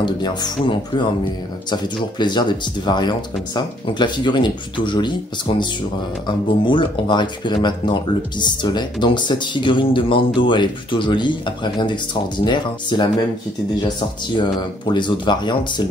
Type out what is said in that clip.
De bien fou non plus, hein, mais ça fait toujours plaisir des petites variantes comme ça. Donc la figurine est plutôt jolie parce qu'on est sur un beau moule. On va récupérer maintenant le pistolet. Donc cette figurine de Mando, elle est plutôt jolie. Après rien d'extraordinaire, hein. C'est la même qui était déjà sortie pour les autres variantes, c'est le